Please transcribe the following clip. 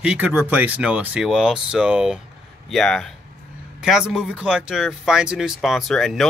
He could replace Noah Sewell, so yeah. Kasza Movie Collector finds a new sponsor, and no